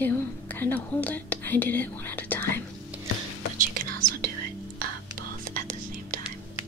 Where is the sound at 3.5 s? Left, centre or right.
Right.